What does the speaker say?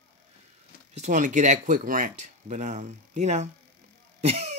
Just want to get that quick rant. But, you know.